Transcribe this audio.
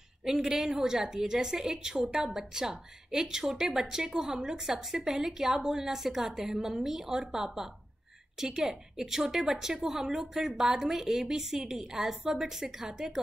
Ingrained हो जाती है। जैसे एक छोटा बच्चा, एक छोटे बच्चे को हम लोग सबसे पहले क्या बोलना सिखाते हैं? मम्मी और पापा, ठीक है। एक छोटे बच्चे को हम लोग फिर बाद में ABCD alphabet सिखाते हैं।